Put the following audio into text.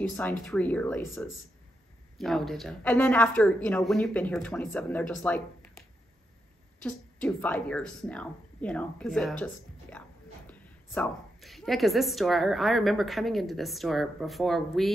You signed 3-year leases. You know? Oh, did you? And then after, you know, when you've been here 27, they're just like, just do 5 years now, you know, because it just, yeah. So. Yeah, because this store, I remember coming into this store before we